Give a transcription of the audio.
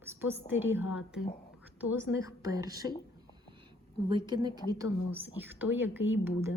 Спостерігати, хто з них перший викине квітонос і хто який буде.